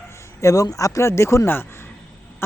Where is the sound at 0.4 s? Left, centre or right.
Left.